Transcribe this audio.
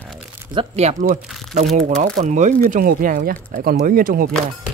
Đấy, rất đẹp luôn. Đồng hồ của nó còn mới nguyên trong hộp nha nhá. Đấy, còn mới nguyên trong hộp nha.